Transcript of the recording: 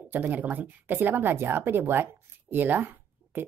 Contohnya ada koma sini. Kesilapan pelajar, apa dia buat ialah